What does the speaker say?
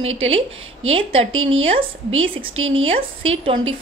A 13 years, B 16 years, C 24.